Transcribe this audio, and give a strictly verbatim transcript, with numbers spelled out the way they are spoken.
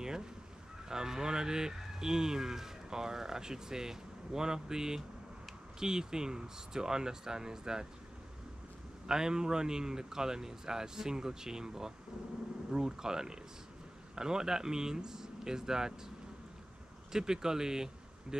Here. Um, one of the aim, or I should say one of the key things to understand is that I'm running the colonies as single chamber brood colonies. And what that means is that typically the